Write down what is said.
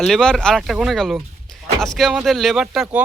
Labour আর একটা কোনে গেল? আজকে আমাদের লেবারটা কম।